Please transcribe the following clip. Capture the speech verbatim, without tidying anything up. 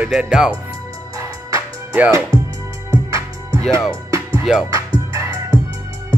That dog. Yo. Yo. Yo.